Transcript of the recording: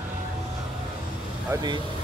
Adi.